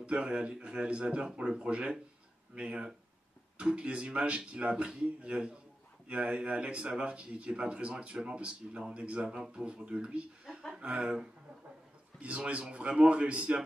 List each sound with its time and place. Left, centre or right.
0.1 s speech: centre
12.2 s speech: right